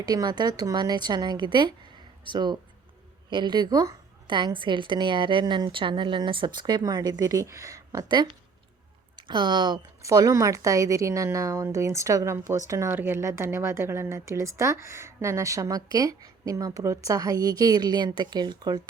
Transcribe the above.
ಮಾತ್ರ ತುಂಬಾ ಚೆನ್ನಾಗಿದೆ. ಸೊ ಎಲ್ರಿಗೂ thanks ಹೇಳ್ತೀನಿ, ಯಾರ್ಯಾರು ನನ್ನ ಚಾನಲನ್ನು ಸಬ್ಸ್ಕ್ರೈಬ್ ಮಾಡಿದ್ದೀರಿ ಮತ್ತು ಫಾಲೋ ಮಾಡ್ತಾ ಇದ್ದೀರಿ ನನ್ನ ಒಂದು ಇನ್ಸ್ಟಾಗ್ರಾಮ್ ಪೋಸ್ಟನ್ನು, ಅವ್ರಿಗೆಲ್ಲ ಧನ್ಯವಾದಗಳನ್ನು ತಿಳಿಸ್ತಾ, ನನ್ನ ಶ್ರಮಕ್ಕೆ ನಿಮ್ಮ ಪ್ರೋತ್ಸಾಹ ಹೀಗೆ ಇರಲಿ ಅಂತ ಕೇಳ್ಕೊಳ್ತಾ.